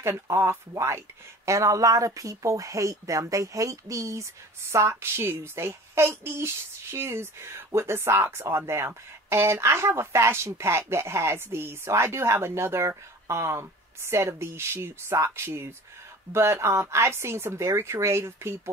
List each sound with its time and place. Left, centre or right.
0.0 s speech: right